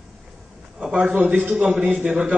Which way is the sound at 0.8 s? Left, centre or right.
Centre.